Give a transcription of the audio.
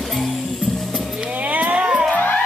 Yeah.